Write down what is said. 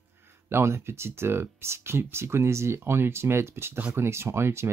Là, on a petite Psychonésie en ultimate, petite Draconnexion en ultimate.